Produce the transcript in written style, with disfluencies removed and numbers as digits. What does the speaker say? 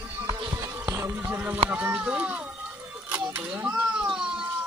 Pinawisan naman ako nito. Ano ba yan?